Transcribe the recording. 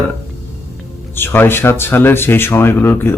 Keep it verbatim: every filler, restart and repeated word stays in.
ছয় সাত সালের সেই সময়গুলোর।